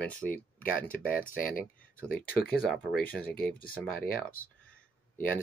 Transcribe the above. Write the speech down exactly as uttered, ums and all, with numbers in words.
Eventually got into bad standing, so they took his operations and gave it to somebody else. You understand?